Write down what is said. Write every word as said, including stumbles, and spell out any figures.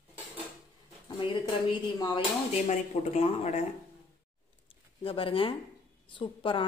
நம்ம இருக்கிற மீதி மாவையும் இதே மாதிரி போட்டுக்கலாம் வடை. இங்கே பாருங்கள், சூப்பரான.